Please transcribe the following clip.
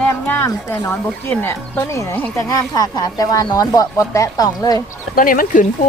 นมงามแต่หนอนบ่กินเนี่ยตัวนี้เนี่ยแห่งจะงามค่ะค่ะ แต่ว่าหนอนบ่แตะต้องเลย ตัวนี้มันขึ้นภู